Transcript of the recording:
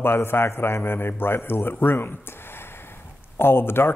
By the fact that I'm in a brightly lit room. All of the dark